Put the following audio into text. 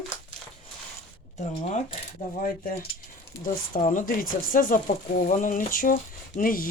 Так, давайте достану. Дивіться, все запаковано, нічого не.